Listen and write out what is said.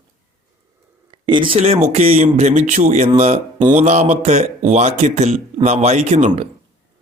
യെരൂശലേമൊക്കെയും ഭ്രമിച്ചു എന്ന് മൂന്നാമത്തെ വാക്യത്തിൽ നാം വായിക്കുന്നുണ്ട്.